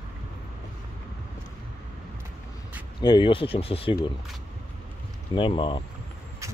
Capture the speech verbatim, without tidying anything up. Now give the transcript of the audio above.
E, i osjećam se sigurno. Nema.